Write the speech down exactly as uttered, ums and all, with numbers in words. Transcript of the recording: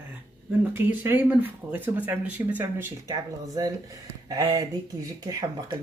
من نقيش غير من فوق، بغيتو ما تعملوش ما تعملوش. الكعب الغزال عادي كيجي كيحمق.